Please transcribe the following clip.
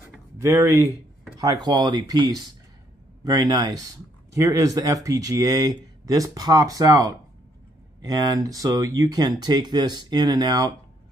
Very high quality piece. Very nice. Here is the FPGA. This pops out, and so you can take this in and out.